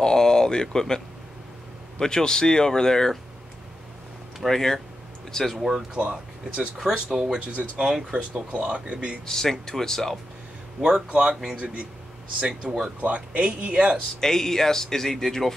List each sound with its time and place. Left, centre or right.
0.0 s speech: centre
4.5 s speech: centre
5.6 s speech: centre
5.9 s speech: right
6.8 s speech: centre
7.4 s speech: right
9.2 s speech: centre
10.8 s speech: centre
11.6 s speech: right
12.4 s speech: right
14.2 s speech: centre